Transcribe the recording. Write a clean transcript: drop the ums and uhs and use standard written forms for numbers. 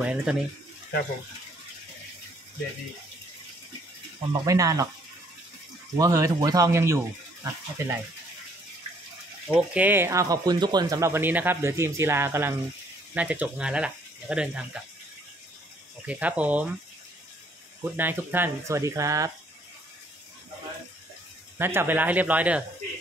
วยแล้วตอนนี้ ครับผม เดดี ผมบอกไม่นานหรอก หัวเหอหัวทองยังอยู่ อ่ะ ไม่เป็นไร โอเคเอาขอบคุณทุกคนสำหรับวันนี้นะครับเหลือทีมศิลากำลังน่าจะจบงานแล้วล่ะ เดี๋ยวก็เดินทางกลับ โอเคครับผม Good night ทุกท่าน สวัสดีครับ นัดจับเวลาให้เรียบร้อยเด้อ